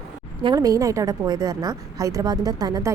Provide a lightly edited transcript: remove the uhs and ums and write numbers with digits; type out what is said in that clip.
ഞങ്ങൾ മെയിനായിട്ട് അവിടെ പോയത് പറഞ്ഞാൽ ഹൈദരാബാദിന്റെ തനതായ.